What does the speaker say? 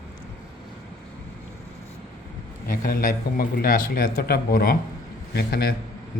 এখানে লাইপোমাগুলো আসলে এতটা বড়, এখানে।